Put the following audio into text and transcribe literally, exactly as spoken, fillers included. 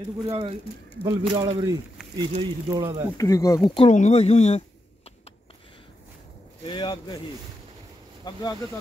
ये तो कोई बलबीर वाला बरी इस इस डोला दा। उतरी का कुकर होंगे भाई, क्यों है? ये आगे ही आगे आगे।